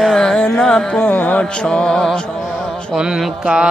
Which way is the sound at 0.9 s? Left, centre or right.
Left.